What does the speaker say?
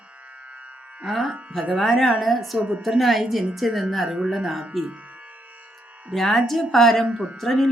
ആ ഭഗവാനാണ് സ്വപുത്രനായി ജനിച്ചതെന്ന് അറിവുള്ള നാഭി രാജ്യഭാരം പുത്രനിൽ